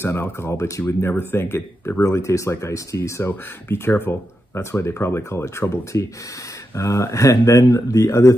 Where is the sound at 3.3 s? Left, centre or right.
Left.